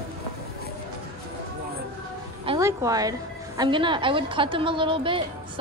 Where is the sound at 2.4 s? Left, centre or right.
Centre.